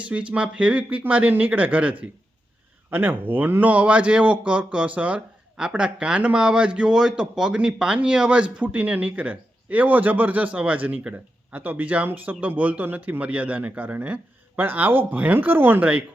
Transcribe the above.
સ્વિચમાં ફેવિક્વિક મારીને નીકળે ઘરેથી. અને હોર્નનો અવાજ એવો કર્કશ, આપણા કાનમાં અવાજ ગયો હોય તો પગની પાનીએ અવાજ ફૂટીને નીકળે, એવો જબરજસ્ત અવાજ નીકળે. આ તો બીજા અમુક શબ્દો બોલતો નથી મર્યાદાને કારણે, પણ આવો ભયંકર હોર્ન રાખ્યો.